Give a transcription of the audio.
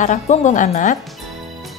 Arah punggung anak.